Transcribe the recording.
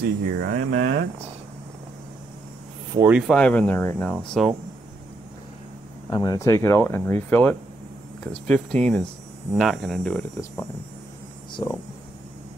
See here, I am at 45 in there right now, so I'm going to take it out and refill it because 15 is not going to do it at this point. So.